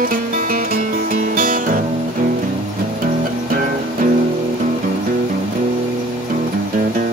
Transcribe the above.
(no speech)